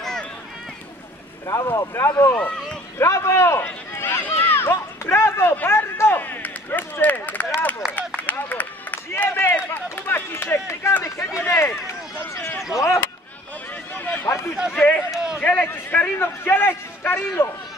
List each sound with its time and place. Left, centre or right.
1.5 s speech: left
3.6 s run: left
10.0 s a sound: left
11.1 s speech: left
13.9 s a sound: left
14.8 s speech: centre
15.4 s a man's voice: left